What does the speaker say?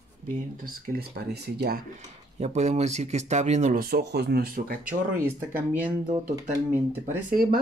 Bien, entonces, ¿qué les parece? Ya podemos decir que está abriendo los ojos nuestro cachorro y está cambiando totalmente. Parece más.